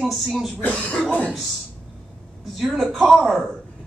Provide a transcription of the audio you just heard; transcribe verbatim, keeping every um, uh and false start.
Seems really close. 'Cause you're in a car.